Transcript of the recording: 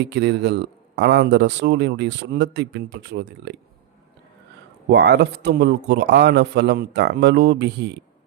இருக்கிறீர்கள், ஆனால் அந்த ரசூலினுடைய சுன்னத்தை பின்பற்றுவதில்லை. வ அரஃப்துமுல் குர்ஆன ஃபலம் தஅமலூ பிஹி.